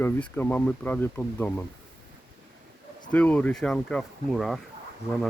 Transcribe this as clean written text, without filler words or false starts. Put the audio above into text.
Widowisko mamy prawie pod domem. Z tyłu Rysianka w chmurach za nami.